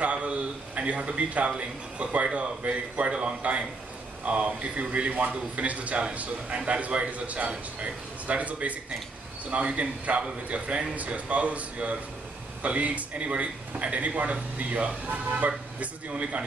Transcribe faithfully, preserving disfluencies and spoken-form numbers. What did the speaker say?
Travel, and you have to be traveling for quite a very quite a long time um, if you really want to finish the challenge. So, and that is why it is a challenge, right? So that is the basic thing. So now you can travel with your friends, your spouse, your colleagues, anybody at any point of the year. But this is the only condition.